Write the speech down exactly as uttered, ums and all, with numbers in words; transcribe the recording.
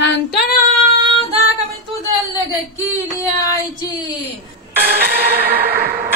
দেখ আমি তোদের লেগে কি নিয়ে আইছি।